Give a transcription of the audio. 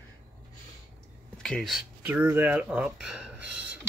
Okay, stir that up.